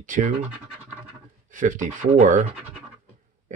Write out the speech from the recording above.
2, 54.